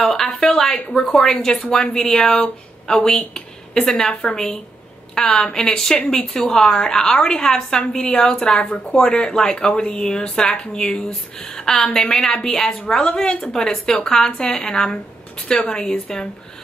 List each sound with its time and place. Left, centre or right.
0.0 s a sound: centre
0.8 s speech: left
1.1 s speech: centre